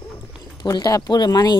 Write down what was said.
ফুলটা পুরো মানে।